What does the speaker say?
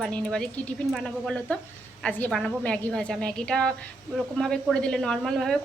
বানিয়ে নেবো। আজকে কী টিফিন বানাবো বলো তো? আজকে বানাবো ম্যাগি ভাজা। ম্যাগিটা ওরকমভাবে করে দিলে, নর্মালভাবে।